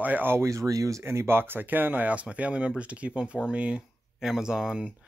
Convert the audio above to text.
I always reuse any box I can. I ask my family members to keep them for me. Amazon.